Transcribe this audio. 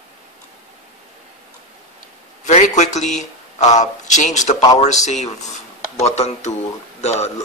Very quickly, change the Powersave button to the